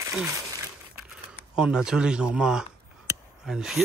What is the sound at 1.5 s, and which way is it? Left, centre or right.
Speech, centre.